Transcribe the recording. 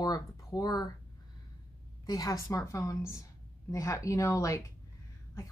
Of the poor, they have smartphones. They have, you know, like